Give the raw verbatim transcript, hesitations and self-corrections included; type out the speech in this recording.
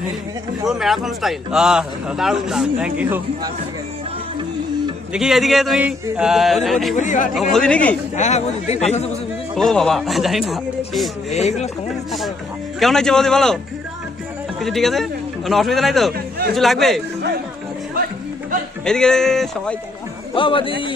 পুরো marathon style. দারুণ দারুণ। Thank you. দেখি এদিকে তুমি বৌদি নাকি? হ্যাঁ বৌদি। ও বাবা, জানি না। এইগুলো কেমন আছে বৌদি, বলো? কিছু ঠিক আছে? কোনো অসুবিধা নাই তো? কিছু লাগবে? এদিকে সবাই। ও বৌদি।